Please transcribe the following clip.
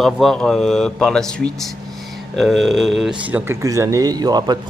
Voir par la suite si dans quelques années il n'y aura pas de